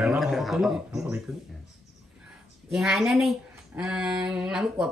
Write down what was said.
Nó không có cứng, không có bị cứng. Chị hai nó đi mà.